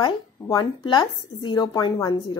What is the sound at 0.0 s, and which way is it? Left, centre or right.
A woman's voice, centre.